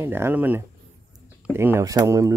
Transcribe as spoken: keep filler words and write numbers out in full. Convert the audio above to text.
Đã lắm anh nè. Để nào xong em.